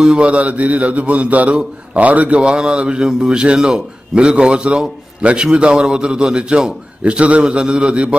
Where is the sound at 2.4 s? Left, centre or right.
Centre.